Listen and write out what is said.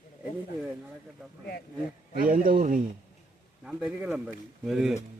ஐயா, எந்த ஊர் நீங்கள்? நான் பெருகலம்பதி.